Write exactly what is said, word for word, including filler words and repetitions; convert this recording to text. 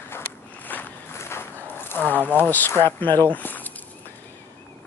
Um, all the scrap metal.